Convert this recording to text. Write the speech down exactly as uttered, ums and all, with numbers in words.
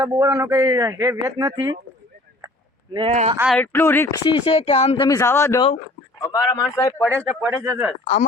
બોલવાનો કઈ હે વેત નથી ને આ એટલું રિક્ષી છે કે આમ તમે જવા દો. અમારા માણસો પડે છે, પડે છે સર. આમાં.